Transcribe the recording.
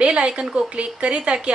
Bell icon को click करें ताकि।